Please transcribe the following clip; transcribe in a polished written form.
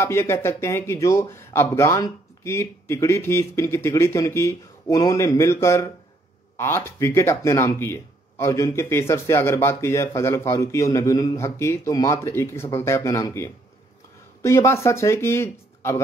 आप ये कह सकते हैं कि जो अफगान की टिकड़ी थी, स्पिन की तिकड़ी थी उनकी, उन्होंने मिलकर 8 विकेट अपने नाम किए। और जो उनके पेसर से अगर बात की जाए फजल फारूकी और नवीन उल हक की, तो मात्र एक एक सफलता अपने नाम की। तो ये बात सच है कि